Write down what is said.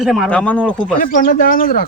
છે મારો. તમને ઓળખું પડશે. એટલે 15 દાડાનો જ રાખો.